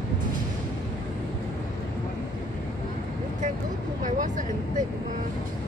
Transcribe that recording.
You can go to my WhatsApp and take 嘛。